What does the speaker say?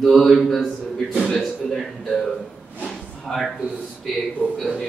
Though it was a bit stressful and hard to stay focused.